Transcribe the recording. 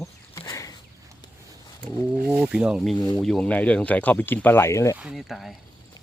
โอ้พี่น้องมีงูอยู่ข้างในด้วยสงสัยเข้าไปกินปลาไหลนั่นแหละ ที่นี่ตาย